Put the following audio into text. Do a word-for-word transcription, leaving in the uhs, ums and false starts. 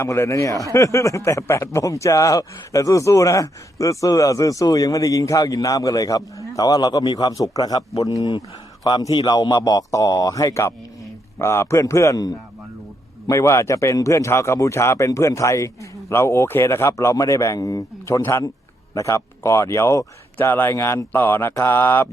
ำกันเลยนะเนี่ย ตั้งแต่แปดโมงเช้าแต่สู้ๆนะสู้ๆเอาสู้ๆยังไม่ได้กินข้าวกินน้ำกันเลยครับ แต่ว่าเราก็มีความสุขนะครับ บนความที่เรามาบอกต่อให้กับ อ่าเพื่อนๆ ไม่ว่าจะเป็นเพื่อนชาวกัมพูชาเป็นเพื่อนไทย เราโอเคนะครับ เราไม่ได้แบ่งชนชั้นนะครับ ก็เดี๋ยวจะรายงานต่อนะครับ